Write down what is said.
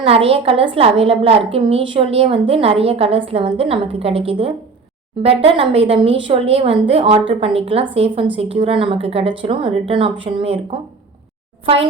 நிறைய கலர்ஸில் அவைலபிளாக இருக்குது. மீஷோலேயே வந்து நிறைய கலர்ஸில் வந்து நமக்கு கிடைக்கிது. பெட்டர் நம்ம இதை மீஷோலேயே வந்து ஆர்டர் பண்ணிக்கலாம். சேஃப் அண்ட் செக்யூராக நமக்கு கிடச்சிரும். ரிட்டர்ன் ஆப்ஷனுமே இருக்கும்.